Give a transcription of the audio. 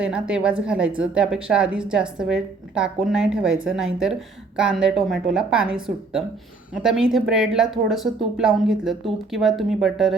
ना तेव्हाच घालायचं, त्यापेक्षा आधीच जास्त वेळ टाकून नाही ठेवायचं, नाहीतर कांद्या टोमॅटोला पाणी सुटतं. आता मी इथे ब्रेडला थोडंसं तूप लावून घेतलं. तूप किंवा तुम्ही बटर.